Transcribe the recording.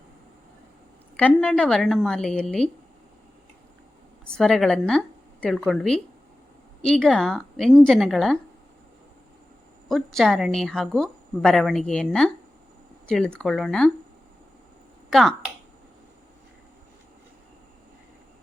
ಕನ್ನಡ ವರ್ಣಮಾಲೆಯಲ್ಲಿ ಸ್ವರಗಳನ್ನು ತಿಳ್ಕೊಂಡ್ವಿ. ಈಗ ವ್ಯಂಜನಗಳ ಉಚ್ಚಾರಣೆ ಹಾಗೂ ಬರವಣಿಗೆಯನ್ನು ತಿಳಿದುಕೊಳ್ಳೋಣ. ಕ.